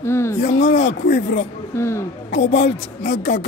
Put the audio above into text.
Yango na cuivre, cobalt na.